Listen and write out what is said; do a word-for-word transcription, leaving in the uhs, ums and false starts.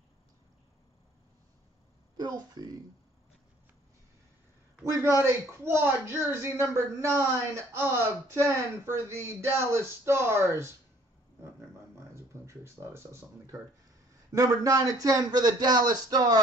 Filthy. We've got a quad jersey number nine of ten for the Dallas Stars. Oh, never mind. My eyes are playing tricks. Thought I saw something on the card. Number nine of ten for the Dallas Stars.